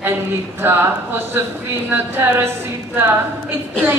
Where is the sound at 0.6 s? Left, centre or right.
Right.